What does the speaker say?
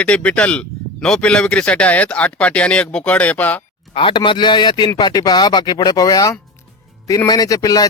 Beetle 9 पिल्ला विक्रीसाठी आहेत. 8 पाटी आणि एक बोकड. हे पहा, 8 मधल्या या 3 पाटी पहा. बाकी पुढे पाहूया. 3 महिन्याचे पिल्ला.